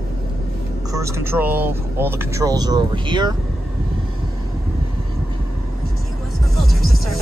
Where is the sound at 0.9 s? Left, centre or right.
Centre.